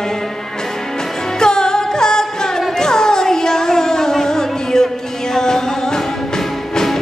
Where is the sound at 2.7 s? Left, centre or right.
Centre.